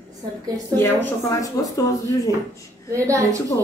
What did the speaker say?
E é um chocolate gostoso, viu, gente? Verdade. Muito bom.